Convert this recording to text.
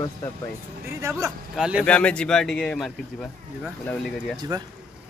ପ୍ରସ୍ତାବ ପାଇଁ। କାଲି। ଏବେ ଆମେ ଯିବା, ଟିକେ ମାର୍କେଟ ଯିବା। ଯିବା। ବୁଲାବୁଲି କରିବା। ଯିବା।